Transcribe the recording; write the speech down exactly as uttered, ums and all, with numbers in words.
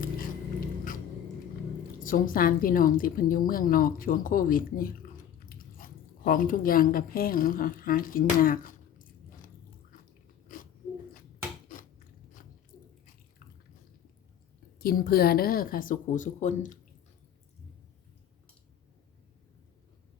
สงสารพี่น้องที่เพิ่นอยู่เมืองนอกช่วงโควิดนี่ ของทุกอย่างก็แพงเนาะค่ะหากินยาก กินเผื่อเด้อค่ะ สุขูสุคน